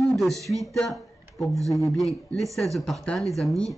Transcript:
De suite pour que vous ayez bien les 16 partants, les amis.